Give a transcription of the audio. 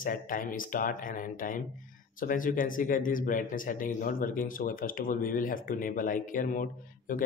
Set time start and end time. So friends, you can see that this brightness setting is not working. So first of all, we will have to enable eye care mode. You